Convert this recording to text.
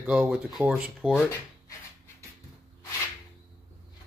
Go with the core support.